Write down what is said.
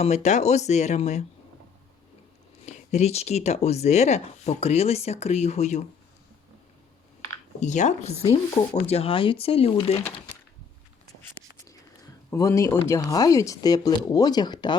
Та озерами. Річки та озера покрилися кригою. Як взимку одягаються люди? Вони одягають теплий одяг та